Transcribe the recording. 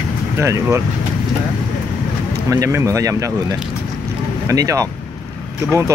ไม่ใส่ชูรส มันจะไม่เหมือนกับยำเจ้าอื่นเลย อันนี้จะออก คือพูดต